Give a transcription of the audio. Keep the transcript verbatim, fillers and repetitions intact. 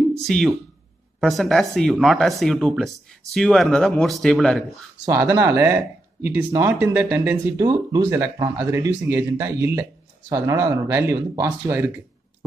Cu present as Cu, not as Cu two plus. சியூவாக இருந்தால் தான் மோர் ஸ்டேபிளாக இருக்குது. ஸோ அதனால் it is not in the tendency to lose electron. அது reducing ஏஜென்ட்டாக இல்லை. ஸோ அதனால் அதனோட வேல்யூ வந்து பாசிட்டிவாக இருக்குது.